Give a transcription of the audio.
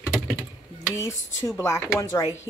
These two black ones right